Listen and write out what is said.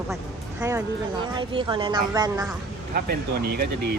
ให้ออดี้ไปแล้วให้พี่เขาแนะนำแว่นนะคะ ถ้าเป็นตัวนี้ก็จะดี